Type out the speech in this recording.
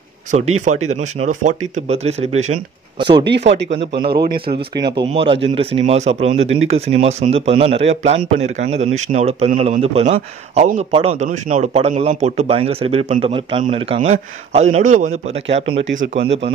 So D40 தனுஷனோட 40th birthday celebration. So D40க்கு வந்து பார்த்தீங்கன்னா Rohini silver screen, அப்புறம் உமா ராஜேந்திர சினிமாஸ், அப்புறம் வந்து திண்டுக்கல் சினிமாஸ் வந்து பார்த்தீங்கன்னா நிறைய பிளான் பண்ணியிருக்காங்க. தனுஷ்னாவோட பிறந்தநாளை வந்து பார்த்தீங்கன்னா அவங்க படம் தனுஷ்னாவோட படங்கள்லாம் போட்டு பயங்கர செலிப்ரேட் பண்ணுற மாதிரி பிளான் பண்ணியிருக்காங்க. அது நடுவில் வந்து பார்த்தீங்கன்னா கேப்டன் டீசருக்கு வந்து பார்த்தீங்கன்னா.